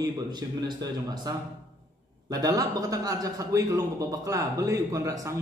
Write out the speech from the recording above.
Bad u Chief Minister jong ka Assam. Lada lap ba kata ka 2011 ka long kaba bakla, balei u Conrad Sangma